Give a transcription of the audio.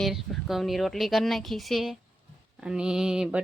ઘઉંની રોટલી કરી નાખી છે અને.